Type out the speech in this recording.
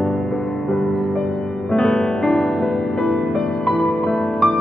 (no speech)